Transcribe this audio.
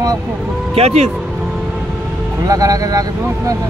आपको? क्या चीज़? खुला करा के ला के दूँ इसमें से?